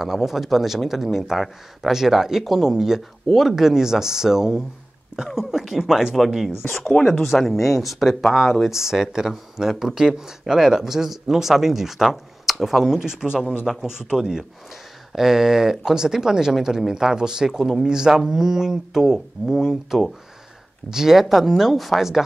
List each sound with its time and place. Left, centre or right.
0.0 s speech: centre
6.2 s speech: centre
13.0 s speech: centre